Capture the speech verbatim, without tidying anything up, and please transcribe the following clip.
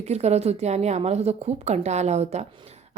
करत होती आणि आम्हाला सुद्धा खूप कंटाळा आला होता.